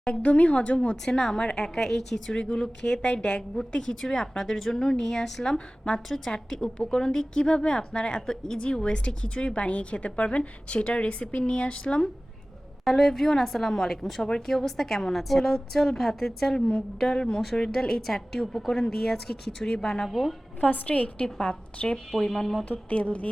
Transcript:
একদমই হজম হচ্ছে না আমার একা এই খিচুড়িগুলো খেয়ে, তাই ড্যাগ ভর্তি খিচুড়ি আপনাদের জন্য নিয়ে আসলাম। মাত্র 4টি উপকরণ দিয়ে কিভাবে আপনারা এত ইজি ওয়েস্টে খিচুড়ি বানিয়ে খেতে পারবেন সেটার রেসিপি নিয়ে আসলাম। হ্যালো এভরিওয়ান, আসসালামু আলাইকুম। সবার কি অবস্থা, কেমন আছে? পোলাও চাল, ভাতের চাল, মুগ ডাল, মসুরের ডাল, এই 4টি উপকরণ দিয়ে আজকে খিচুড়ি বানাবো। ফার্স্টে একটি পাত্রে পরিমাণ মতো তেল দিয়ে